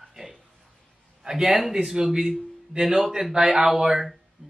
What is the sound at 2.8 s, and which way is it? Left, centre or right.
Speech, centre.